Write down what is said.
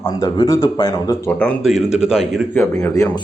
அந்த விருது பயணம் வந்து தொடர்ந்து இருந்துட்டு தான் இருக்குது அப்படிங்கிறதையும் நம்ம.